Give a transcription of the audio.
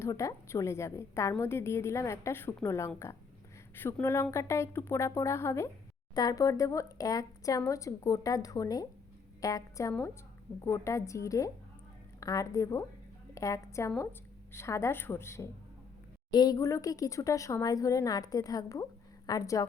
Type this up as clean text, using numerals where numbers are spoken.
গন্ধটা চলে যাবে। তার মধ্যে দিয়ে দিলাম একটা শুকনো লঙ্কা। শুকনো লঙ্কাটা একটু পোড়া পোড়া হবে। তারপর দেব 1 চামচ গোটা ধনে, 1 চামচ গোটা জিরে, আর দেব 1 চামচ সাদা সর্ষে। এইগুলোকে কিছুটা সময় ধরে নাড়তে থাকবো। আর যখন